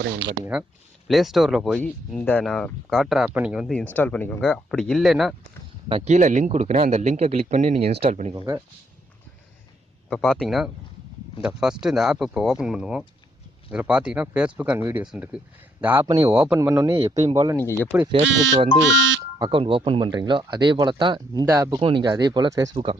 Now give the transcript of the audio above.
போகிறீங்கன்னு பார்த்தீங்கன்னா, ப்ளே ஸ்டோரில் போய் இந்த நான் காட்டுற ஆப்பை நீங்கள் வந்து இன்ஸ்டால் பண்ணிக்கோங்க. அப்படி இல்லைன்னா நான் கீழே லிங்க் கொடுக்குறேன், அந்த லிங்கை கிளிக் பண்ணி நீங்கள் இன்ஸ்டால் பண்ணிக்கோங்க. இப்போ பார்த்தீங்கன்னா இந்த ஃபஸ்ட்டு இந்த ஆப்பை இப்போ ஓப்பன் பண்ணுவோம். இதில் பார்த்தீங்கன்னா Facebook and videos இருக்குது. இந்த ஆப்பை நீங்கள் ஓப்பன் பண்ணோன்னே எப்பயும் போல் நீங்கள் எப்படி ஃபேஸ்புக்கை வந்து அக்கௌண்ட் ஓப்பன் பண்ணுறீங்களோ அதே போல் தான் இந்த ஆப்புக்கும் நீங்கள் அதே போல் ஃபேஸ்புக்.